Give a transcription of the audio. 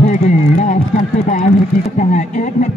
गेंद off stump से बाहर की है एक।